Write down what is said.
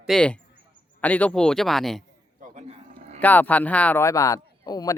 เต้ อันนี้ตัวผู้เจ้าบาทนี่ 9,500 บาท โอ้มัน